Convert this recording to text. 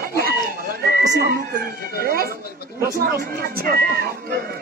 Dos, dos, dos.